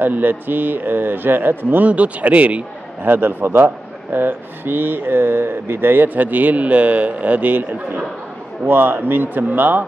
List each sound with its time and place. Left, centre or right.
0.0 s a man's voice: right
1.9 s a man's voice: right